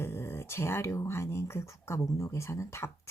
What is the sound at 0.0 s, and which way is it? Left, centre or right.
Speech, left.